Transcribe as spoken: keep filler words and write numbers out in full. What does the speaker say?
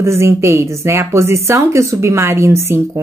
Inteiros, né? A posição que o submarino se encontra.